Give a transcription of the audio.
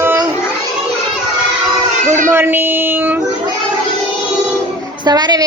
Good morning. સવારે.